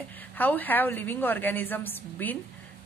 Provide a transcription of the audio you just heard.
How have living organisms been?